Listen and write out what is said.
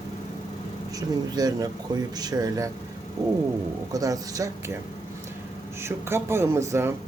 Şunun üzerine koyup şöyle, o kadar sıcak ki. Şu kapağımızı.